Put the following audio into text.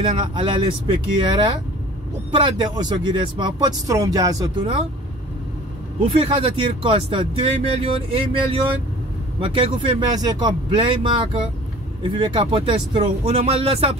Nanga ala lespeki yere. Un prati den oso gi den sma, poti stroom dyaso tu, no? Hoeveel gaat het hier kosten? 2 miljoen, 1 miljoen? Maar kijk hoeveel mensen je kan blij maken. Efu yu ben kan poti stroom. Un no man losi a